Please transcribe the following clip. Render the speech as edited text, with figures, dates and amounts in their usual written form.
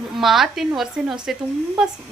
ಮಾತಿನ ವರ್ಷನೂ ಅಷ್ಟೇ ತುಂಬ.